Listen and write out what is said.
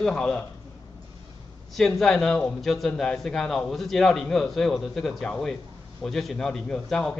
是不是好了？现在呢，我们就真的来试看哦，我是接到02，所以我的这个脚位我就选到02，这样 OK。